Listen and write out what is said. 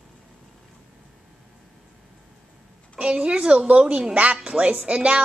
And here's the loading map place, and now